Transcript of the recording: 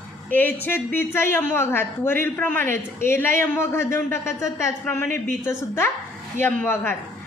ए छेद बीचा यमवा घात वरील प्रमाणेच एला यमवा घात देऊन टाकायचा, त्याचप्रमाणे बीचा सुद्धा यमवा घात.